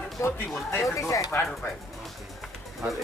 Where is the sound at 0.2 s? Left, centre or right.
Left.